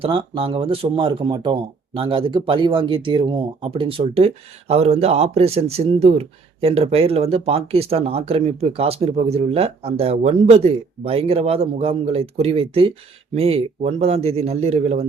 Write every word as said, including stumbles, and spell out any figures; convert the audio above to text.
நாங்கள் வந்து சும்மா இருக்க மாட்டோம், நாங்கள் அதுக்கு பழி வாங்கி தீருவோம் அப்படின்னு சொல்லிட்டு அவர் வந்து ஆப்ரேஷன் சிந்தூர் என்ற பெயரில் வந்து பாகிஸ்தான் ஆக்கிரமிப்பு காஷ்மீர் பகுதியில் உள்ள அந்த ஒன்பது பயங்கரவாத முகாம்களை குறிவைத்து மே ஒன்பதாம் தேதி நள்ளிரவில் வந்து.